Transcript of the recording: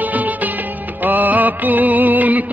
আপন।